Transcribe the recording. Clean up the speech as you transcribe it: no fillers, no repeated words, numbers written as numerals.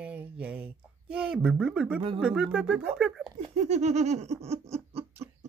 Yay, yay.